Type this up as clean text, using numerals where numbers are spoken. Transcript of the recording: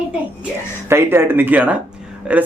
Tight ആയിട്ട് നിൽക്കുകയാണ്.